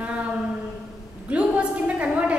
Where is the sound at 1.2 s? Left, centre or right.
Centre.